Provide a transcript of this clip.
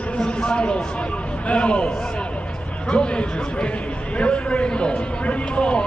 Titles, medals, drum majors, Bailey Randall, Brittany Long.